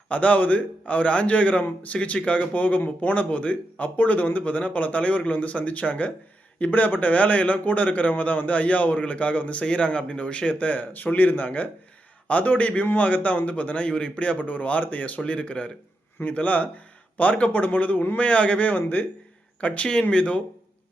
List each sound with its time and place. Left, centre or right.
0.1 s a man's voice: left